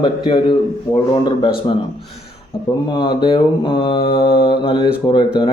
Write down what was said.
പറ്റിയ ഒരു ഓൾറൗണ്ടർ ബാറ്റ്സ്മാനാണ്. അപ്പം അദ്ദേഹവും നല്ല രീതിയിൽ സ്കോർ വരുത്തുക.